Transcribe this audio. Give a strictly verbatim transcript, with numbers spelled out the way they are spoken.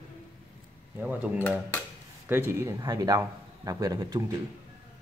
Nếu mà dùng cây chỉ thì hay bị đau, đặc biệt là huyệt trung chữ.